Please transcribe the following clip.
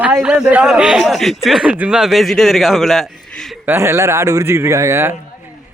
சும்மா பேசிட்டே இருக்காப்புல. வேற எல்லாரும் ஆடு உரிச்சிக்கிட்டு இருக்காங்க.